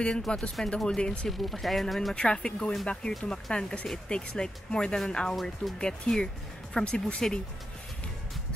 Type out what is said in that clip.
We didn't want to spend the whole day in Cebu kasi ayaw namin ma-traffic going back here to Mactan kasi it takes like more than an hour to get here from Cebu City.